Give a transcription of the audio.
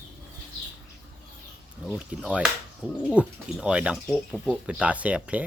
โอ้ กินอ้อย โอ้ กินอ้อยดังโป๊ะโป๊ะโป๊ะ เป็นตาแซ่บแท้